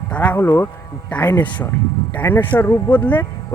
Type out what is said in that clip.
তারা হলো dinosaur. Dinosaur রূপ বদলে।